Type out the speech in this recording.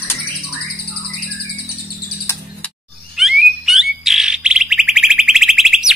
(no speech)